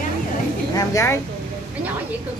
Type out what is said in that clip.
Em gái. Nó nhỏ dễ cưng.